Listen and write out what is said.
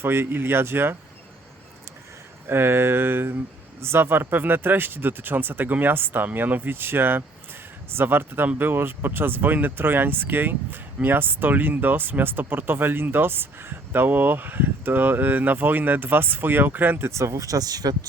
Swojej Iliadzie zawarł pewne treści dotyczące tego miasta, mianowicie zawarte tam było, że podczas wojny trojańskiej miasto Lindos, miasto portowe Lindos dało na wojnę dwa swoje okręty, co wówczas świadczyło.